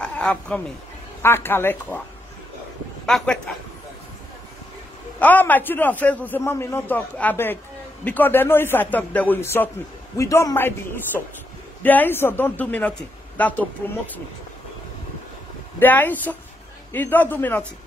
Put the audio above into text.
I'm coming. Akalekwa. Bakweta. All my children on Facebook say, "Mommy, no talk, I beg." Because they know if I talk, they will insult me. We don't mind the insult. Their insult don't do me nothing. That to promote me. Their insult, it don't do me nothing.